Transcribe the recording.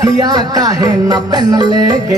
नथिया काहे न पहनले।